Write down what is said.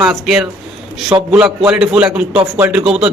আজকের সবগুলা quality full, একদম টপ কোয়ালিটির কবুতর।